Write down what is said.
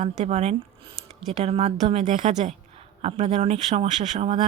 জানতে পারেন, যেটার মাধ্যমে দেখা যায় আপনাদের অনেক সমস্যার সমাধান।